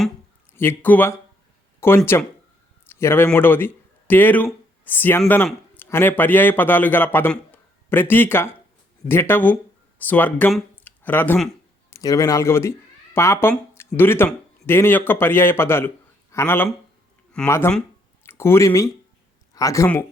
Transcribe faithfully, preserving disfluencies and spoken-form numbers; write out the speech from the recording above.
ఎక్కువ, కొంచెం. ఇరవై మూడవది తేరు, స్యందనం అనే పర్యాయ పదాలు గల పదం. ప్రతీక, దిటవు, స్వర్గం, రథం. ఇరవై నాలుగవది పాపం, దురితం దేని యొక్క పర్యాయ పదాలు? అనలం, మదం, కూరిమి, అఘము.